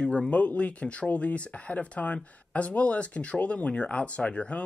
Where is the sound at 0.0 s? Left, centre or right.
Left.